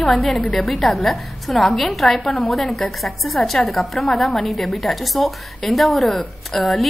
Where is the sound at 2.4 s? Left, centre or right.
Centre.